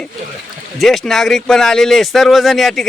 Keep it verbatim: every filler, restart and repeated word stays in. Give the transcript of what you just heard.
ज्येष्ठ नागरिक पण आलेले, सर्वजण या ठिकाणी.